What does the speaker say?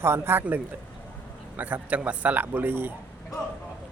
ธรภาค1นะครับ จังหวัดสระบุรี